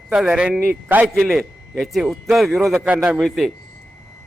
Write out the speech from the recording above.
सत्ताधाऱ्यांनी काय केले याचे उत्तर विरोधकांना मिळते.